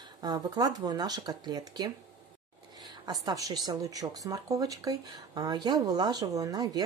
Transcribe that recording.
Выкладываю наши котлетки. Оставшийся лучок с морковочкой я вылаживаю на